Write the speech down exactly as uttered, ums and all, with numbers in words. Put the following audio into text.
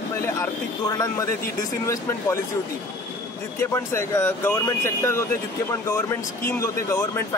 पहिले आर्थिक धोरणांमध्ये जी डिसइन्व्हेस्टमेंट पॉलिसी होती, जितके पण गव्हर्नमेंट सेक्टर्स होते, जितके पण गव्हर्नमेंट स्कीम्स होते, गव्हर्नमेंट.